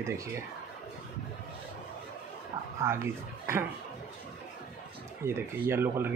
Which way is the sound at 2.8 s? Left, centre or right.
Centre.